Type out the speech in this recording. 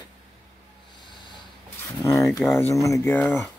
Alright guys, I'm gonna go.